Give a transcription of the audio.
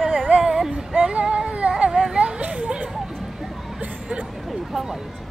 다 욕하는 거 아니지?